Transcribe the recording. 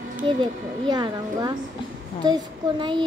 ये देखो, ये आ रहा होगा। तो इसको ना ये।